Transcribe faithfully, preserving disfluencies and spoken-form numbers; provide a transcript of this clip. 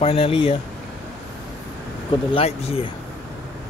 Finally, uh, got the light here.